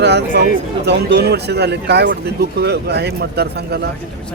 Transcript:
आज भाऊ जाऊन 2 वर्ष झाले, काय वाटते, दुःख आहे मतदारसंघाला?